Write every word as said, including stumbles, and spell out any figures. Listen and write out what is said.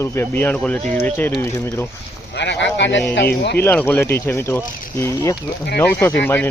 રૂપિયા બિયારણ ક્વોલિટી વેચાઈ રહ્યું છે મિત્રો. અને જે પિલાણ ક્વોલિટી છે મિત્રો, એ એક નવસોથી માંડીને.